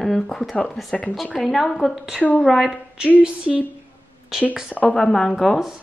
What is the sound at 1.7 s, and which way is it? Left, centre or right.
A woman's voice, centre.